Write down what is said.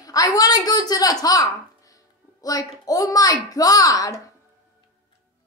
I want to go to the top. Like, oh my god.